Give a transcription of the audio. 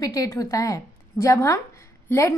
होता है। जब हम लेड।